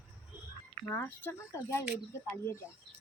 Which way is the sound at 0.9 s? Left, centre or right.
Left.